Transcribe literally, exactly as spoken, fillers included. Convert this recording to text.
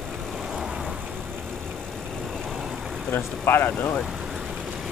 Trânsito paradão aí.